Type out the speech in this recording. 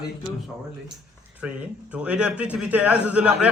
3 2। এটা পৃথিবীতে as usually আমরা।